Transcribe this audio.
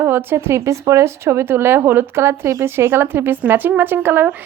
হচ্ছে three piece পরে ছবি তুলে, হলুদ colour three piece, সেই colour three piece, matching matching colour.